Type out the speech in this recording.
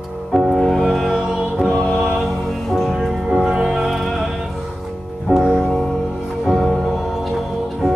Well done, Judas.